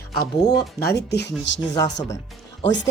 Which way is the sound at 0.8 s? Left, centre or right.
Left.